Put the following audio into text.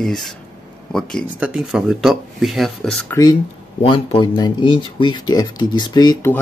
Is working. Starting from the top, we have a screen 1.9 inch with TFT display,